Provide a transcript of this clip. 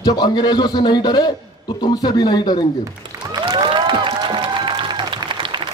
जब अंग्रेजों से नहीं डरे तो तुमसे भी नहीं डरेंगे।